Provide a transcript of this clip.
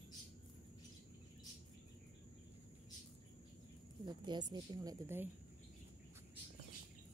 Look, they are sleeping late today.